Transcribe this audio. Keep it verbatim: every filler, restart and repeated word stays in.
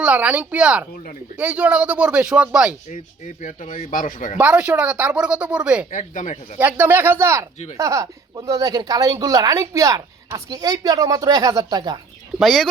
Running pair. Full running ভাই। এই জোড়া কত পড়বে সোহাগ ভাই? এই এই পেয়ারটা ভাই বারোশো টাকা। বারোশো টাকা। তারপরে কত পড়বে? একদম এক হাজার। একদম এক হাজার। জি ভাই। বন্ধুরা দেখেন, কালারিং গুল্লা রানিং পেয়ার, আজকে এই পেয়ারটা মাত্র এক হাজার টাকা ভাই। এগুলো।